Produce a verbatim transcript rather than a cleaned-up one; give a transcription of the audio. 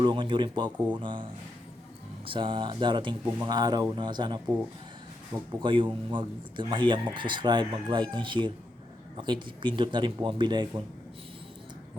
Tulungan nyo rin po ako na sa darating pong mga araw na sana po wag po kayong mag, mahiyang mag-subscribe, mag-like and share. Pakipindot na rin po ang bell icon.